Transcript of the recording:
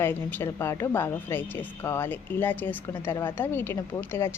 5 నిమిషాల పాటు బాగా ఫ్రై చేసుకోవాలి. ఇలా చేసుకున్న తర్వాత వీటిని పూర్తిగా